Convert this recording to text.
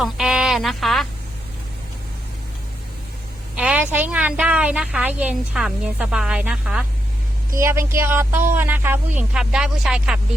ของแอร์นะคะ แอร์ใช้งานได้นะคะ เย็นฉ่ำเย็นสบายนะคะ เกียร์เป็นเกียร์ออโต้นะคะ ผู้หญิงขับได้ผู้ชายขับดี